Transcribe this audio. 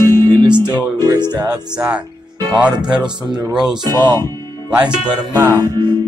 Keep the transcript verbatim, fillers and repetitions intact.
In the story, where's the upside? All the petals from the rose fall. Life's but a mile.